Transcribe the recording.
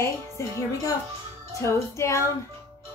So here we go. Toes down.